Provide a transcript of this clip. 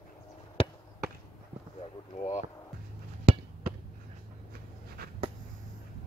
Sehr gut, Noah.